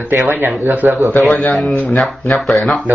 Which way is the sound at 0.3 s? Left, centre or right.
Right.